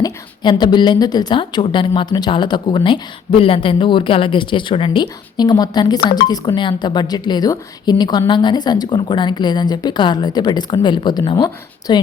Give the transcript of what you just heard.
ఎంత బిల్ అయిందో తెలుసా? చూడడానికి మాత్రం చాలా తక్కువ ఉన్నాయి. బిల్ ఎంత అయిందో ఊరికి అలా గెస్ట్ చేసి చూడండి. ఇంకా మొత్తానికి సంచి తీసుకునే అంత బడ్జెట్ లేదు. ఇన్ని కొన్నాం కానీ సంచి కొనుక్కోవడానికి లేదని చెప్పి కార్లో అయితే పెట్టేసుకొని వెళ్ళిపోతున్నాము. సో.